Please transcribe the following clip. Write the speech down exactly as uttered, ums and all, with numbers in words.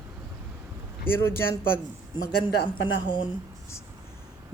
Pero dyan, pag maganda ang panahon,